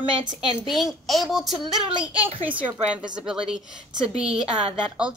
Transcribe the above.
And being able to literally increase your brand visibility to be that